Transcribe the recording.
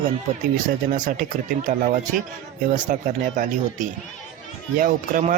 गणपती विसर्जनासाठी कृत्रिम तलावाची व्यवस्था करण्यात आली होती. या उपक्रमात.